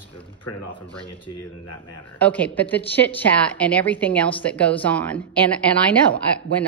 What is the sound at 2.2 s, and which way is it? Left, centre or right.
A woman's voice, centre.